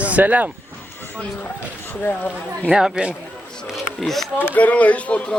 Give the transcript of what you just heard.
Selam. Ne yapıyorsun? İyisin. Bu karıyla hiç fotoğraf.